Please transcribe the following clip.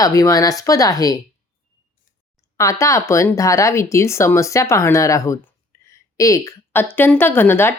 अभिमानास्पद आहे. आता आपण धारावीतील समस्या पाहणार आहोत. 1. अत्यंत घनदाट.